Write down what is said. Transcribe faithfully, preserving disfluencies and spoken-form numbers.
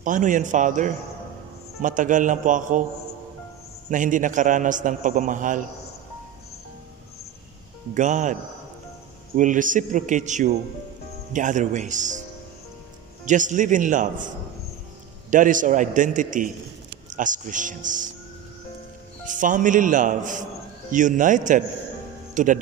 Paano yan, Father? Matagal na po ako na hindi nakaranas ng pagmamahal. God will reciprocate you in the other ways. Just live in love. That is our identity as Christians. Family love united to the